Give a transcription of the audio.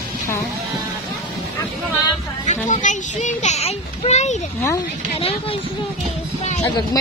Ha? Ako kay shrimp kay I fried. Ha? Kanang ko shrimp kay fried. Agagmay.